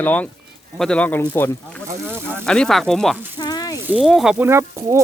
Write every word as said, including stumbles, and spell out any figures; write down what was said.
ร้องก็จะร้องกับลุงพล อันนี้ฝากผมเหรอ ใช่ โอ้ขอบคุณครับครู